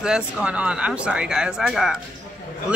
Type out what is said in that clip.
That's going on. I'm sorry, guys. I got